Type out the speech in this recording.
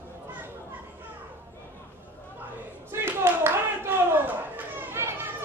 Sì, Toro, ale Toro!